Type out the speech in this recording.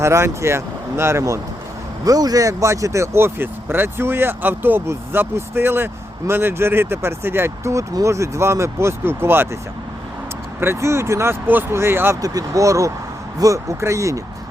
Гарантія на ремонт. Ви вже, як бачите, офіс працює, автобус запустили, менеджери тепер сидять тут, можуть з вами поспілкуватися. Працюють у нас послуги автопідбору в Україні.